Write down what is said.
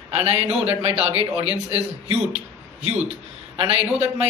And I know that my target audience is youth, and I know that my